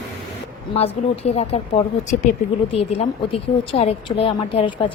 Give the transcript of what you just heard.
মাছগুলো উঠিয়ে রাখার পর হচ্ছে পেঁপেগুলো দিয়ে দিলাম। ওদিকে হচ্ছে আরেক চুলায় আমার ঢেঁড়স ভাজি।